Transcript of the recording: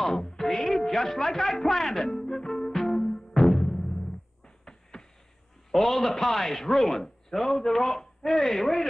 See, just like I planned it. All the pies ruined. So they're all... Hey, wait.